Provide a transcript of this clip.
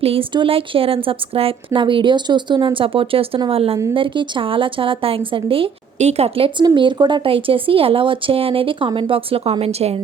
Please do like, share and subscribe. నా videos చూస్తూ నన్ను సపోర్ట్ చేస్తున్న వాళ్ళందరికీ చాలా చాలా thanks అండి. ఈ కట్లెట్స్ని మీరు కూడా ట్రై చేసి ఎలా వచ్చాయి అనేది కామెంట్ బాక్స్లో కామెంట్ చేయండి.